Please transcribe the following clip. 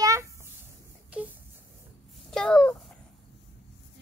Cu.